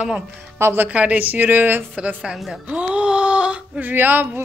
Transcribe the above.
Tamam. Abla kardeş yürü. Sıra sende. Aa, Rüya bu.